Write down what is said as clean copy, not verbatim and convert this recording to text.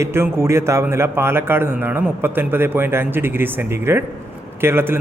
ഏറ്റവും കൂടിയ താപനില പാലക്കാട് നിന്നാണ്, 39.5 ഡിഗ്രി സെൻറ്റിഗ്രേഡ്. കേരളത്തിൽ.